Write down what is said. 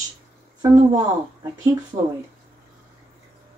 From The Wall by Pink Floyd.